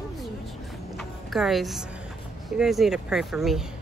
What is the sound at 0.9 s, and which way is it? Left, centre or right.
Music, centre.